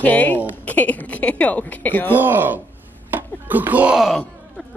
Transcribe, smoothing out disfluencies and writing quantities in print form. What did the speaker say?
K K K O K O. Cacao. Cacao.